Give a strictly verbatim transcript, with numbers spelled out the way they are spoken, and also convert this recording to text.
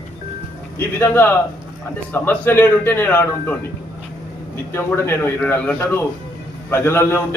ఈ విధంగా అంటే సమస్య లేడుంటే నేను ఆడుంటుంది. నిత్యం కూడా నేను ఇరవై నాలుగు గంటలు ప్రజలలోనే ఉంటే.